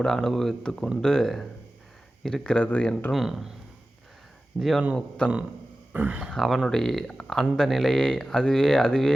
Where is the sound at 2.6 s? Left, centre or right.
Left.